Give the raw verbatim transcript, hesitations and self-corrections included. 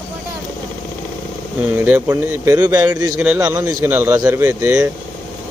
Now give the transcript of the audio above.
రేపు పెరుగు ప్యాకెట్ తీసుకుని వెళ్ళి అన్నం తీసుకుని వెళ్ళరా, సరిపోద్ది.